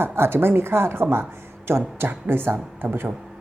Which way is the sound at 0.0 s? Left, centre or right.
Right.